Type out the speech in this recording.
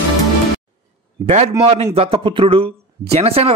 Bad morning దత్తపుత్రుడు. జనసేన.